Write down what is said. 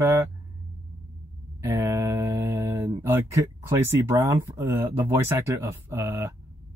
And Clacy Brown, the voice actor of